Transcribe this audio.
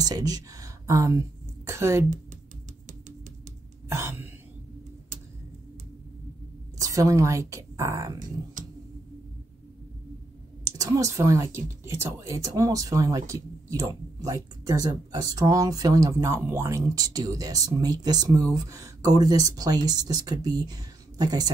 Message could, it's feeling like, it's almost feeling like you, it's almost feeling like you don't, like there's a strong feeling of not wanting to do this, make this move, go to this place. This could be, like I said,